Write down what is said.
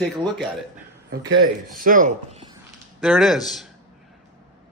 Take a look at it. Okay, so there it is.